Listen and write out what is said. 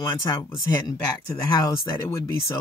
Once I was heading back to the house that it would be so